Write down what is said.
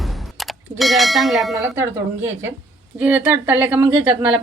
जिरे चांगले आपल्याला तडतडून घ्यायचे. जिरे तडतडले का मग ह्याच्यात मला.